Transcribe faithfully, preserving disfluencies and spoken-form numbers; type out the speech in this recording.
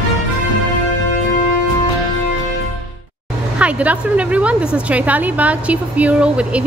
Hi, good afternoon everyone. This is Chaitali Bag, Chief of Bureau with A V.